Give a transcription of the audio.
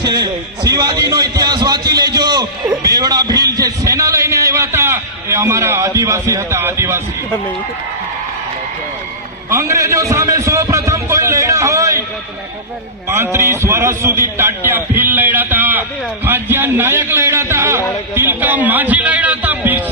છે. શિવાજીનો ઇતિહાસ વાંચી લેજો. બેવડા ભીલ જે સેના લઈને આવ્યા હતા એ અમારા આદિવાસી હતા, આદિવાસી. અંગ્રેજો સામે સૌ પ્રથમ કોઈ લડ્યા હોય, 35 વર્ષ સુધી ટાટિયા ભીલ લડ્યા હતા, ખાજિયા નાયક લડ્યા હતા, તિલકા માંઝી લડ્યા હતા.